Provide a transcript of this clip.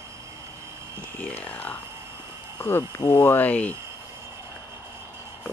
Yeah. Good boy.